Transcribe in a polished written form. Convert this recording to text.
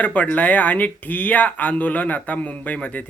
पडलाय आणि ठिय्या आंदोलन आता मुंबईमध्ये.